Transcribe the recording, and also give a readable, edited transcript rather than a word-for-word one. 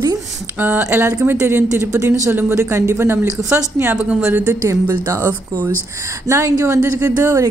எல்லாருக்குமே தெரியும், திருப்பதின்னு சொல்லும்போது கண்டிப்பாக நம்மளுக்கு ஃபர்ஸ்ட் ஞாபகம் வருது டெம்பிள் தான். ஆஃப்கோர்ஸ் நான் இங்கே வந்திருக்கிறது ஒரு